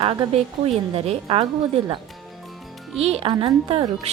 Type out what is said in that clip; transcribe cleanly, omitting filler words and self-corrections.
ಆಗಬೇಕು ಎಂದರೆ ಆಗುವುದಿಲ್ಲ. ಈ ಅನಂತ ವೃಕ್ಷ.